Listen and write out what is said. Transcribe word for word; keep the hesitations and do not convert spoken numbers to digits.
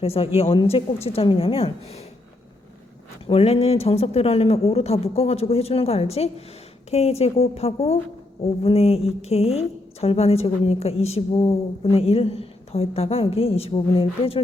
그래서 얘 언제 꼭지점이냐면 원래는 정석대로 하려면 오로 다 묶어가지고 해주는 거 알지? 케이제곱하고 오분의 이케이 절반의 제곱이니까 이십오분의 일 더했다가 여기 이십오분의 일 빼줄.